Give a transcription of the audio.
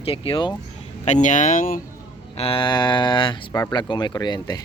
Check yung kanyang spark plug kung may kuryente.